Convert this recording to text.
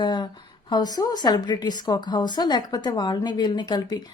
House, సెలబ్రిటీస్కి ఒక house, లేకపోతే వాళ్ళని వీళ్ళని కలిపి.